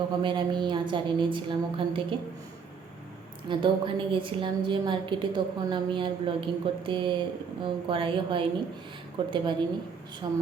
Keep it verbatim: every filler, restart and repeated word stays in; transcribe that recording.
রকমের আমি আচার এনেছিলাম ওখান থেকে। তো ওখানে গেছিলাম যে মার্কেটে, তখন আমি আর ব্লগিং করতে করাই হয়নি, করতে পারিনি। সময়।